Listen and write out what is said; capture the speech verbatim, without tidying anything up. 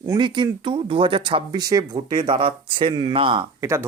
উনি কিন্তু দু হাজার ছাব্বিশে ভোটে দাঁড়াচ্ছেন না, এটা।